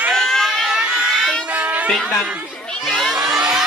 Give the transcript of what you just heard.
ติงนัง